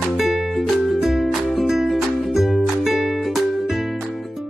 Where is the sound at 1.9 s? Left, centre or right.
Centre.